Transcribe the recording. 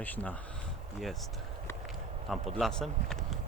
Leśna jest tam pod lasem.